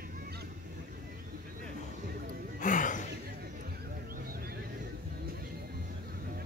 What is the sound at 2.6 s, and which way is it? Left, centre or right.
Gasp, left.